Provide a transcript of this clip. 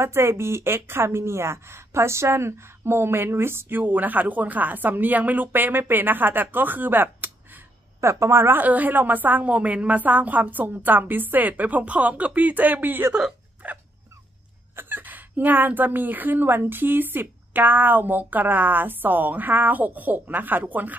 JBX Caminia Passion Moment with You นะคะทุกคนค่ะ สำเนียงไม่รู้เป๊ะไม่เป๊ะนะคะ แต่ก็คือแบบประมาณว่าให้เรามาสร้าง moment มาสร้างความทรงจำพิเศษไปพร้อมๆกับพี่ JB อะเถอะ งานจะมีขึ้นวันที่ 19 มกราคม 2566 นะคะทุกคนค่ะ